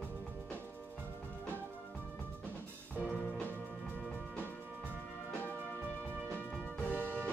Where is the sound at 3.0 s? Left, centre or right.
Left.